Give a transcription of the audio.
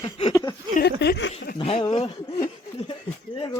नाही हो.